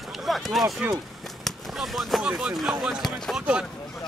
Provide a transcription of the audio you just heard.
Two of you. Come on, Bonds, come on, Bonds, come on, Bonds. Well done.